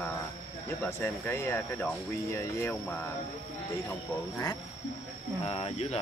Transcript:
Nhất là xem cái đoạn video mà chị Hồng Phượng hát dưới.